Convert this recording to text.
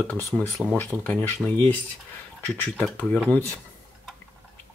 Этом смысла. Может, он, конечно, есть. Чуть-чуть так повернуть.